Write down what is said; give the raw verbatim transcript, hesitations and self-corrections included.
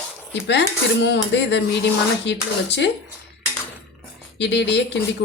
இப்போ திரும்பவும் வந்து இதை மீடியமான ஹீட்டில் வச்சு இடையிடையே கிண்டி.